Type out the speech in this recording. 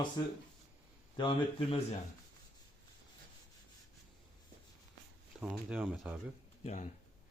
Devam ettirmez yani. Tamam, devam et abi. Yani.